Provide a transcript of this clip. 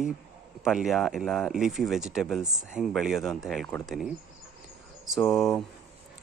ಪಲ್ಯ ಇಲ್ಲ leafy vegetables ಹೆಂಗೆ ಬೆಳೆಯೋದು ಅಂತ ಹೇಳ್ಕೊಡ್ತೀನಿ. ಸೊ.